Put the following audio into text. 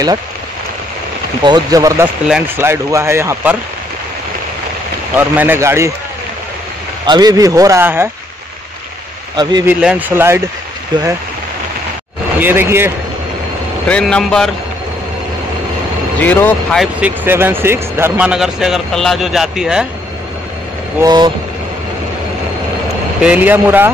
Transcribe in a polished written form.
बहुत ज़बरदस्त लैंडस्लाइड हुआ है यहाँ पर। और मैंने गाड़ी अभी भी हो रहा है, अभी भी लैंडस्लाइड जो है। ये देखिए train number 05676 Dharmanagar से अगरतला जो जाती है वो तेलियामुरा।